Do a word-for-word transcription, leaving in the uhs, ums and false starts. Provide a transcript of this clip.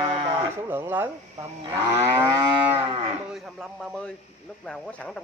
Bò số lượng lớn tầm hai mươi, hai mươi lăm, ba mươi lúc nào cũng có sẵn trong.